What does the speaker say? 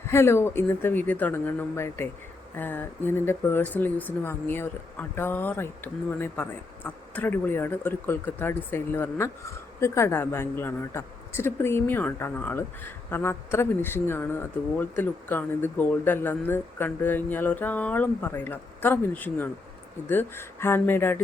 Hello, ഇന്നത്തെ video തുടങ്ങുന്ന മുമ്പായിട്ടേ ഞാൻ എന്റെ പേഴ്സണൽ യൂസിന് വാങ്ങിയ ഒരു അടാർ ഐറ്റം എന്ന് വേണമെങ്കിൽ പറയാം. അത്ര അടിപൊളിയാണ്. ഒരു കൊൽക്കത്ത ഡിസൈനിൽ വരുന്ന ഒരു കടാ ബാങ്കിളാണ് കേട്ടോ. ഇച്ചിരി പ്രീമിയം ആണ് കേട്ടോ നാൾ, കാരണം അത്ര ഫിനിഷിംഗ് ആണ്, അതുപോലത്തെ ലുക്കാണ്. ഇത് ഗോൾഡ് അല്ലെന്ന് കണ്ടു കഴിഞ്ഞാൽ ഒരാളും പറയില്ല, അത്ര ഫിനിഷിംഗ് ആണ്. ഇത് ഹാൻഡ് മെയ്ഡായിട്ട്.